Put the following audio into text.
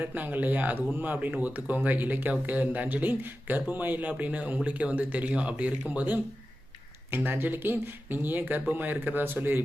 மிரட்டினாங்க இல்லையா, அது உண்மை அப்படின்னு ஒத்துக்கோங்க. இலக்கியாவுக்கு இந்த அஞ்சலி கர்ப்பமாக இல்லை அப்படின்னு உங்களுக்கே வந்து தெரியும். அப்படி இருக்கும்போது இந்த அஞ்சலிக்கு நீங்கள் ஏன் கர்ப்பமாக இருக்கிறதா சொல்லி